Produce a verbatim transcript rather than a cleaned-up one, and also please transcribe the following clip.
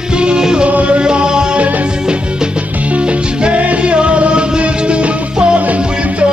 Through her eyes, she made the other lips to fall in with.